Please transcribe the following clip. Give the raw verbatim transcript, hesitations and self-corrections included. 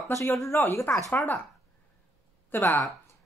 那是要绕一个大圈的，对吧？